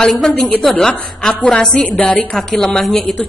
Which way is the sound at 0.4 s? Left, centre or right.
Centre.